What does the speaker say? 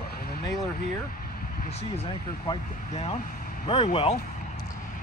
And the nailer here, you can see his anchor quite down very well.